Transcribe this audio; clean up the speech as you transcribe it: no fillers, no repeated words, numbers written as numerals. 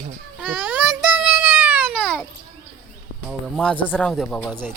मग तुम्ही नाही आणत. हो का, माझंच राहू द्या बाबा, जायचं.